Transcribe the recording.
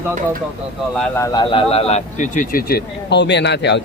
走走走走走，来来来来来来，去去去去，后面那条。